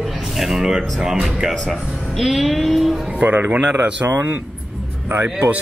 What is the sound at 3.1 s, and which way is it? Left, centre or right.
Speech, right.